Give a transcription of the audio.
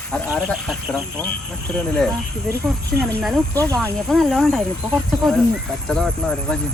ആരെ കച്ചറ? ഓ, കച്ചറയാണല്ലേ? ഇവര് കുറച്ച് ഇങ്ങനെ, എന്നാലും ഇപ്പൊ വാങ്ങിയപ്പോ നല്ലോണം ഉണ്ടായിരുന്നു, ഇപ്പൊ കുറച്ചൊക്കെ ഒതുങ്ങി. കച്ചറ കാട്ടണ ആരാ?